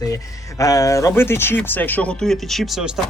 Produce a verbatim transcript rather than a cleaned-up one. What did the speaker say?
Е, робити чіпси, якщо готуєте чіпси, ось так.